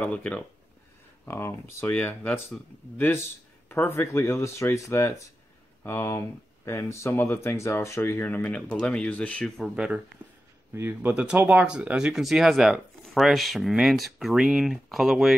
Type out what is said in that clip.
Look it up. So yeah, this perfectly illustrates that, and some other things that I'll show you here in a minute. But let me use this shoe for better view. But the Toebox, as you can see, has that fresh mint green colorway.